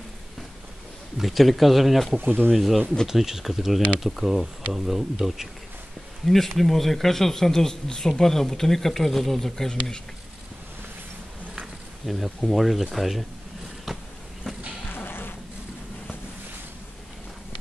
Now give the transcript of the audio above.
Бихте ли казали няколко думи за ботаническата градина тук в Белчик? Нищо не мога да я кажа, освен да се обадя на ботаника, той да дойде да каже нещо. Еми, ако може да каже.